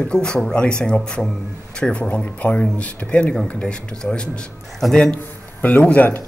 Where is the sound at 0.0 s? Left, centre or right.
Centre.